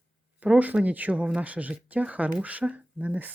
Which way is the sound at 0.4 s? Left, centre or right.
Right.